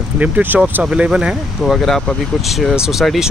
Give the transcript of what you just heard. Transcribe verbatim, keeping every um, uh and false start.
Limited shops available हैं, तो अगर आप अभी कुछ सोसाइटी।